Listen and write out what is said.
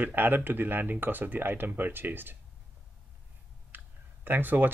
Will add up to the landing cost of the item purchased. Thanks for watching.